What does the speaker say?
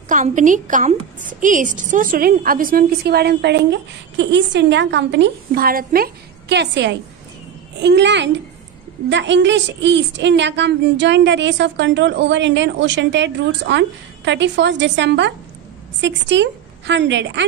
Company comes east. So student, अब इसमें हम किसके बारे में पढ़ेंगे कि east India company Bharat में कैसे आई। England, the English East India Company joined the race of control over Indian Ocean trade routes on 31st December 1600 and